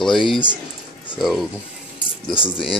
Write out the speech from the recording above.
Glaze. So this is the end.